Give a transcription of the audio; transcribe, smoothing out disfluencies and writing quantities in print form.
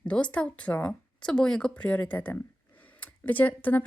Dostał to, co było jego priorytetem. Wiecie, to naprawdę.